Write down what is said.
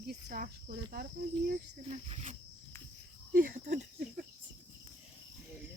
কি চাষ করে তারপর নিয়ে আসছে না? এত দেরি করছে।